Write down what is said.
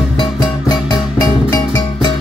(no speech)